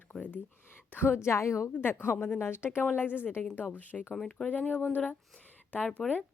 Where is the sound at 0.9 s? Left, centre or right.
Left.